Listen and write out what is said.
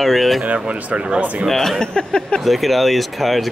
Oh, really? And everyone just started roasting him about it. Look at all these cards.